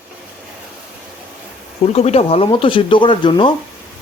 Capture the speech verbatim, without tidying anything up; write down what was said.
ফুলকপিটা ভালো মতো সিদ্ধ করার জন্য।